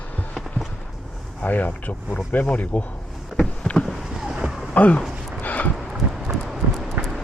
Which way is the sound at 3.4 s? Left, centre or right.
Left.